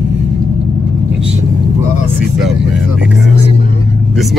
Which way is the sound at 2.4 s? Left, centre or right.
Centre.